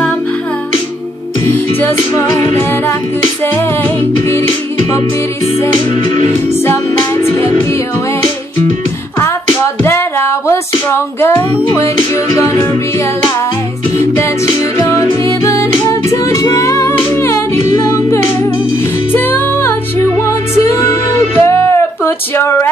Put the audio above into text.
Somehow, just more than I could say. Pity for pity's sake, some nights kept me awake. I thought that I was stronger. When you're gonna realize that you don't even have to try any longer. Do what you want to, girl. Put your